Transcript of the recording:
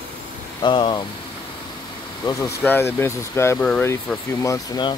Go subscribe. They've been a subscriber already for a few months now.